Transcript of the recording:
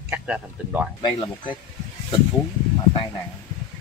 Cắt ra thành từng đoạn. Đây là một cái tình huống mà tai nạn.